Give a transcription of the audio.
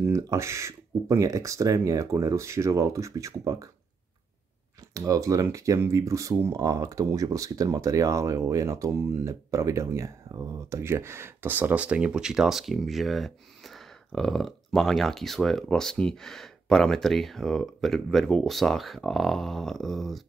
Až úplně extrémně jako nerozšiřoval tu špičku pak. Vzhledem k těm výbrusům a k tomu, že prostě ten materiál, jo, je na tom nepravidelně. Takže ta sada stejně počítá s tím, že má nějaký svoje vlastní parametry ve dvou osách a